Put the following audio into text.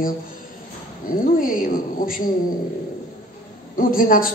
Ну и, в общем, ну, 12.